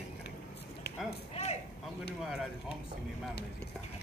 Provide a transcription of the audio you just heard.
हाँ, हम कहनी महाराज हम सिनेमा में जी कहाँ।